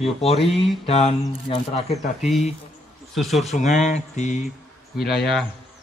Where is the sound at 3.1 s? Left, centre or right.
Centre.